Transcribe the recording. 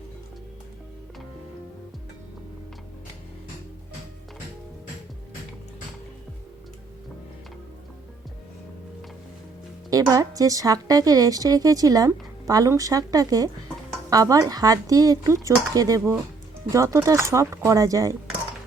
এবার যে শাকটাকে রেস্টে রেখেছিলাম, পালং শাকটাকে আবার হাত দিয়ে একটু চটকে দেব, যতটা সফট করা যায়।